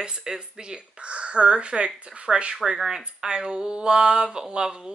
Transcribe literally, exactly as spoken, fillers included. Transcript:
This is the perfect fresh fragrance. I love, love,